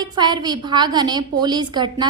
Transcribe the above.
Fire વિભાગ અને police ઘટના.